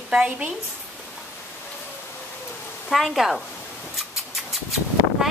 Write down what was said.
Babies. Tango.